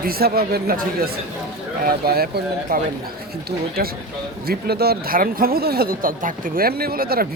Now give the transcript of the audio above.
Visa পাবেন না ঠিক আছে, বা অ্যাপয়েন্টমেন্ট পাবেন না, কিন্তু ওইটার রিপ্লাই দেওয়ার ধারণ ক্ষমতাটা তো তার থাকতে হবে। এমনি বলে তারা।